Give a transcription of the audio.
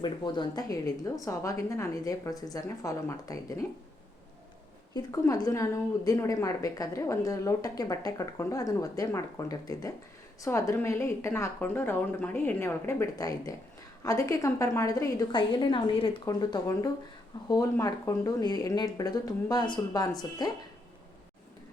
ಬಿಡ್ಬೋದು ಅಂತ ಹೇಳಿದ್ಲು. ಸೊ ಆವಾಗಿಂದ ನಾನು ಇದೇ ಪ್ರೊಸೀಜರ್ನೇ ಫಾಲೋ ಮಾಡ್ತಾಯಿದ್ದೀನಿ. ಇದಕ್ಕೂ ಮೊದಲು ನಾನು ಉದ್ದಿನವಡೆ ಮಾಡಬೇಕಾದ್ರೆ ಒಂದು ಲೋಟಕ್ಕೆ ಬಟ್ಟೆ ಕಟ್ಕೊಂಡು ಅದನ್ನು ಒದ್ದೆ ಮಾಡ್ಕೊಂಡಿರ್ತಿದ್ದೆ. ಸೊ ಅದ್ರ ಮೇಲೆ ಹಿಟ್ಟನ್ನು ಹಾಕ್ಕೊಂಡು ರೌಂಡ್ ಮಾಡಿ ಎಣ್ಣೆ ಒಳಗಡೆ ಬಿಡ್ತಾಯಿದ್ದೆ. ಅದಕ್ಕೆ ಕಂಪೇರ್ ಮಾಡಿದರೆ ಇದು ಕೈಯಲ್ಲೇ ನಾವು ನೀರು ಎತ್ಕೊಂಡು ತೊಗೊಂಡು ಹೋಲ್ ಮಾಡಿಕೊಂಡು ನೀರು ಎಣ್ಣೆ ಬಿಡೋದು ತುಂಬ ಸುಲಭ ಅನಿಸುತ್ತೆ.